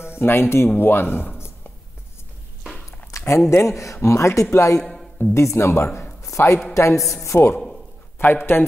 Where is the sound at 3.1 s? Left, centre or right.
Left.